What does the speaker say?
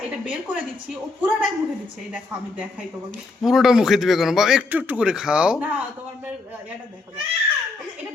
এটা বের করে দিচ্ছি, ও পুরোটাই মুখে দিচ্ছে। এই দেখো, আমি দেখাই তোমাকে। পুরোটা মুখে দিবে কেন বা একটু একটু করে খাও। না, তোমার মেয়ের এটা দেখো, দেখো। এটা।